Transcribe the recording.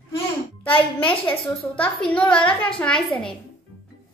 طيب ماشي يا سوسو، طفي النور وراكي عشان عايزه أنام.